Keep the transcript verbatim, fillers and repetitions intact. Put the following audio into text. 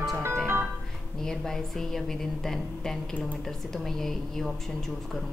चाहते हैं आप, नियर बाय से या with in ten ten kilometre से, तो मैं ये ये ऑप्शन चूज़ करूँगी।